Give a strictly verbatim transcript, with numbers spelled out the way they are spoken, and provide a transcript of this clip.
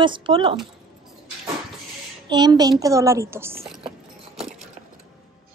Es Polo en veinte dolaritos.